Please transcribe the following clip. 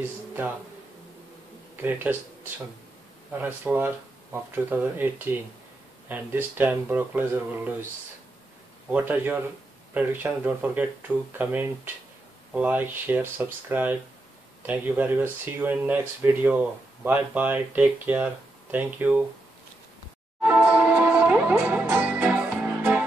Is the greatest wrestler of 2018, and this time Brock Lesnar will lose. What are your predictions? Don't forget to comment, like, share, subscribe. Thank you very much. See you in next video. Bye bye. Take care. Thank you.